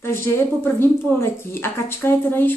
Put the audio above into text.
Takže je po prvním pololetí a kačka je teda již